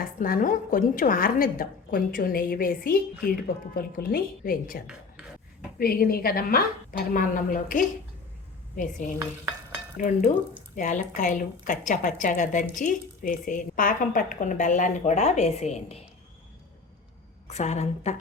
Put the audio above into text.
వేస్తున్నాను. కొంచెం ఆరనిద్దాం. కొంచెం నెయ్యి వేసి జీడిపప్పు పలుకుల్ని వేయించేద్దాం. వేగినాయి కదమ్మా, పరమాన్నంలోకి వేసేయండి. 2 యాలక్కాయలు కచ్చా పచ్చాగా దంచి వేసేయండి. పాకం పట్టుకున్న బెల్లాన్ని కూడా వేసేయండి. ఒకసారి అంతా.